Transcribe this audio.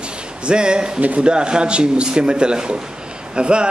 זה נקודה אחת שהיא מוסכמת על הכל. אבל